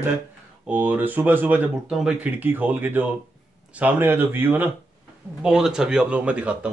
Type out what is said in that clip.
है। और सुबह सुबह जब उठता हूँ भाई, खिड़की खोल के जो सामने का जो व्यू है ना, बहुत अच्छा व्यू आप लोगों को मैं दिखाता हूँ।